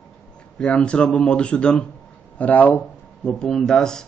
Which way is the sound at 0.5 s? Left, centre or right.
Centre.